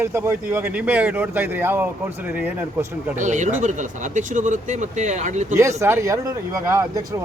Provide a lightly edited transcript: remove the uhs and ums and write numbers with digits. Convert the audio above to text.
ಹೇಳ್ತಾ ಹೋಯ್ತು. ಇವಾಗ ನೀವೇ ನೋಡ್ತಾ ಇದ್ರಿ, ಯಾವ ಕೌನ್ಸಿಲರ್ ಏನೇನು ಕ್ವಶನ್ ಕಡೆ. ಅಲ್ಲ, ಎರಡೂ ಬರುತ್ತಲ್ಲ ಸರ್, ಅಧ್ಯಕ್ಷರು ಬರುತ್ತೆ ಮತ್ತೆ ಆಡಳಿತ. ಎಸ್ ಸರ್, ಎರಡು. ಇವಾಗ ಅಧ್ಯಕ್ಷರು.